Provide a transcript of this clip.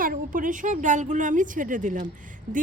আর উপরে সব ডালগুলো আমি ছেটে দিলাম।